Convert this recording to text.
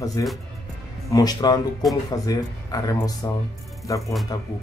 Fazer, mostrando como fazer a remoção da conta Google.